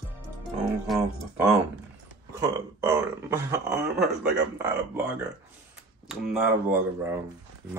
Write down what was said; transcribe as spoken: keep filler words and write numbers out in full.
Don't call the phone. Call the phone. My arm hurts like I'm not a vlogger. I'm not a vlogger, bro.